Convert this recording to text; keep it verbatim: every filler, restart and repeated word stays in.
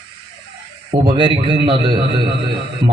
ഉപകരിക്കുന്നത്.